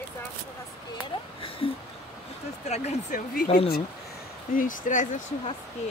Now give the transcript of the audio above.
A churrasqueira. Eu tô estragando seu vídeo. Tá não. A gente traz a churrasqueira.